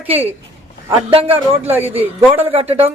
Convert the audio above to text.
అడ్డంగా రోడ్ల ఇది గోడలు కట్టడం.